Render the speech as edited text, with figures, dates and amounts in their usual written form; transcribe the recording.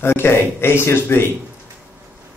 Okay, ACSB.